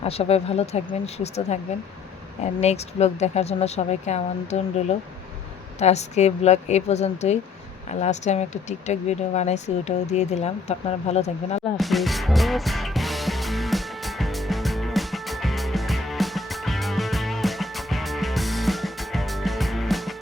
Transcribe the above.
আর সবাই ভালো থাকবেন, সুস্থ থাকবেন। And next blog দেখার জন্য সবাইকে আমন্ত্রণ রইল। তো আজকে ব্লগ এই পর্যন্তই। আর লাস্টে আমি একটা টিকটক ভিডিও বানাইছি, ওটাও দিয়ে দিলাম। তো আপনারা ভালো থাকবেন, আল্লাহ হাফিজ।